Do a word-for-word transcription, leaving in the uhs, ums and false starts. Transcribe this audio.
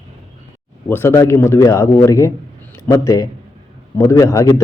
ಹೊಸದಾಗಿ ಮದುವೆ ಆಗುವವರಿಗೆ ಮತ್ತು ಮದುವೆ ಆಗಿದ್ದ.